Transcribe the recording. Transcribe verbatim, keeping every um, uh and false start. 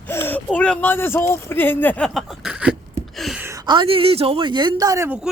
오랜만에 소원풀이 했네. 아니, 이 저번 옛날에 먹고.